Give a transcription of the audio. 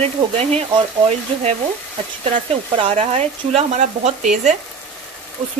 Minute हो गए हैं और ऑयल जो है वो अच्छी तरह से ऊपर आ रहा है। चूल्हा हमारा बहुत तेज़ है। उसमें।